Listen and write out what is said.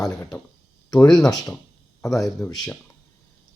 കാലഘട്ടം. തൊഴിൽ നഷ്ടം, അതായിരുന്നു വിഷയം.